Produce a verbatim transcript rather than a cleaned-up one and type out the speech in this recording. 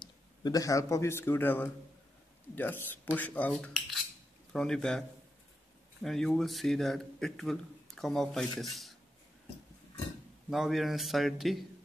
With the help of your screwdriver, just push out from the back and you will see that it will come off like this. Now we are inside the